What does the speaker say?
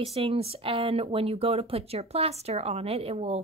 Facings, and when you go to put your plaster on it, it will